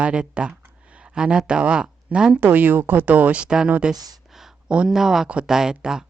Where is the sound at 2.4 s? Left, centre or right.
Right.